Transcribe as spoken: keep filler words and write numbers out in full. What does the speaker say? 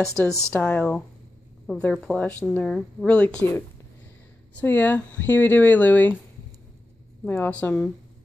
Besta'S style of their plush, and they're really cute. So yeah, Huey, Dewey, Louie, my awesome.